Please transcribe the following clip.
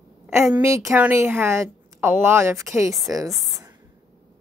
And Meade County had a lot of cases.